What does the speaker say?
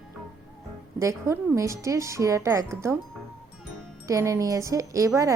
দেখুন মিষ্টির শিরাটা একদম টেনে নিয়েছে। এবার